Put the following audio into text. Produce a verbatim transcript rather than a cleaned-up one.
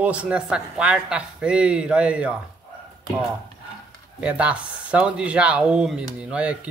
Almoço nessa quarta-feira, olha aí, ó. Ó, pedação de jaú, menino, olha aqui.